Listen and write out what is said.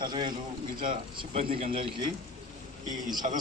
సర్వేలు మిగతా సిబ్బందికి అందరికీ ఈ సదస్సు.